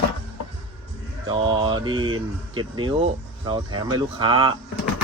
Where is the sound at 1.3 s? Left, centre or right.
Centre.